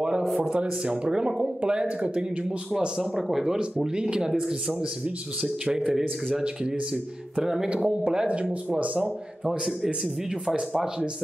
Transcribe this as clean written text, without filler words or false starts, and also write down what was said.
Bora Fortalecer. É um programa completo que eu tenho de musculação para corredores. O link na descrição desse vídeo, se você tiver interesse e quiser adquirir esse treinamento completo de musculação. Então esse vídeo faz parte desse